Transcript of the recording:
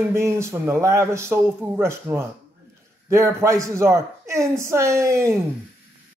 Beans from the Lavish Soul Food Restaurant. Their prices are insane.